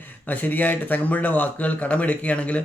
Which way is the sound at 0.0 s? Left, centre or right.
Left.